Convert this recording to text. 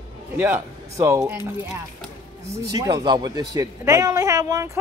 Yeah. So And we asked. And we she comes off with this shit. They only have one.